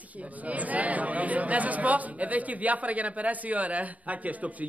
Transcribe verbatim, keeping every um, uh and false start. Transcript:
Να σας πω, εδώ έχει και διάφορα για να περάσει η ώρα. Α, και στο ψυγείο.